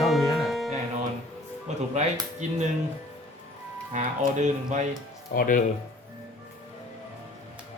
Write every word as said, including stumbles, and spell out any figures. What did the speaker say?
เข้าตรงนี้น่ะ แน่นอนเมื่อถูกไรกินหนึ่ง หาออเดอร์หนึ่งใบ ออเดอร์